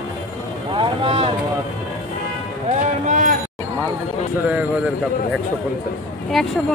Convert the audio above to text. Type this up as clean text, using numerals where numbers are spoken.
মাল 200 টাকা গজের কাপড়, 150। 100।